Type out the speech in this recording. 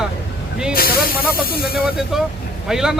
मी खरंच मनापासून धन्यवाद देतो महिलांना.